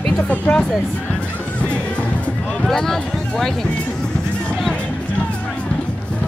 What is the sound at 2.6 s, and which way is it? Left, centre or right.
Speech, centre.